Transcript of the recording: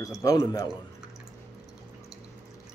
There's a bone in that one.